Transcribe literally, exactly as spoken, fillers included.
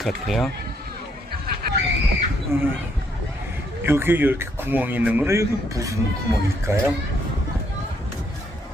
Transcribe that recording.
같아요. 음, 여기 이렇게 구멍이 있는 거는 여기 무슨 구멍일까요?